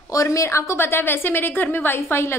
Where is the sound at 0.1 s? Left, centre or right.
Left.